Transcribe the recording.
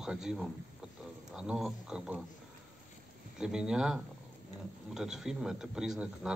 Необходимым. Оно как бы для меня, вот этот фильм — это признак.